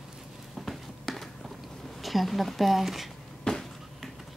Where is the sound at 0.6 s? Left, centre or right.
Centre.